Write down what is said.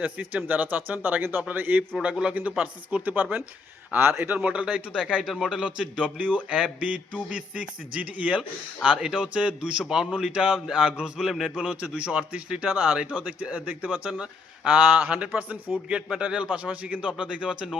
System যারা চাচ্ছেন, তারা কিন্তু আপনারা এই প্রোডাক্টগুলো কিন্তু পারচেস করতে পারবেন। আর এটার মডেলটা একটু দেখা, এটার মডেল হচ্ছে WFB2B6GDL। আর এটা হচ্ছে 252 litre gross volume, net volume হচ্ছে 238 লিটার। আর এটাও দেখতে দেখতে পাচ্ছেন 100% food grade material. পাশাপাশি কিন্তু আপনারা দেখতে পাচ্ছেন।